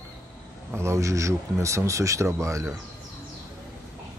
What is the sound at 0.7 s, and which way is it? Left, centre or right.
Speech, right.